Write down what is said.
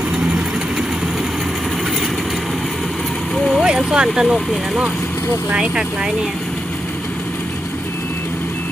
โอ้ย อันซ้อนตะนกนี่ล่ะเนาะ นกหลายคักหลายแน่